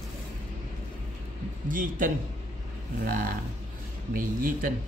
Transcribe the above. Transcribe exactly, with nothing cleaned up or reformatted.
Di tinh là bị di tinh.